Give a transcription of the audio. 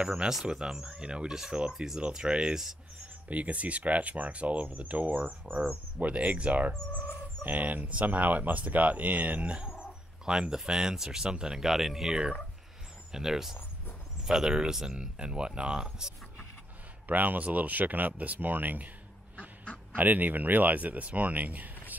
Ever messed with them. You know, we just fill up these little trays, but you can see scratch marks all over the door or where the eggs are. And somehow it must have got in, climbed the fence or something and got in here. And there's feathers and whatnot. Brown was a little shooken up this morning. I didn't even realize it this morning.